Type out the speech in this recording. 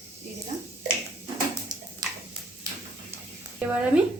দিয়ে দিলাম। এবার আমি